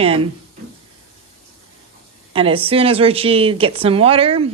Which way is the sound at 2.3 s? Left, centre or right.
Centre.